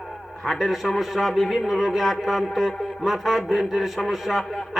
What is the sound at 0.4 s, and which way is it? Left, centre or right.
A man's voice, centre.